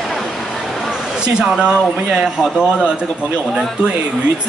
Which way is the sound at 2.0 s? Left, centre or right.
Centre.